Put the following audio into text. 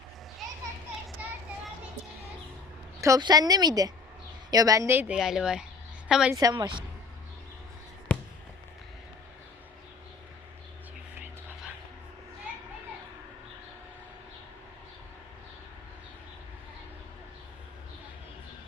Evet arkadaşlar, devam ediyoruz. Top sende miydi? Yo, bendeydi galiba. Tamam, hadi sen başla. Fred baba.